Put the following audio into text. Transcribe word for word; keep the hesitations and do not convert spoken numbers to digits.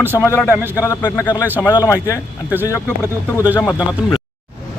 समाजाला डॅमेज करायचा प्रयत्न करायला हे समाजाला माहिती आहे आणि त्याचं योग्य प्रत्युत्तर उद्याच्या मतदानातून मिळेल.